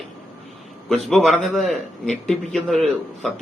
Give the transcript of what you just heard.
ഖുശ്ബു പറഞ്ഞത് ഞെട്ടിപ്പിക്കുന്ന ഒരു.